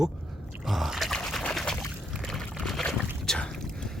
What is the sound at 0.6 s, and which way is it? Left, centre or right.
Pour, centre.